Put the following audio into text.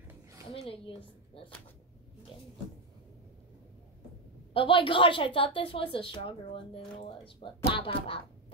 I'm gonna use this one again. Oh my gosh, I thought this was a stronger one than it was, but bow, bow, bow.